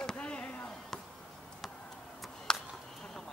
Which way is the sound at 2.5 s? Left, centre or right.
Centre.